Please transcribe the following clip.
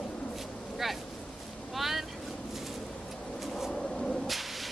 Right. One.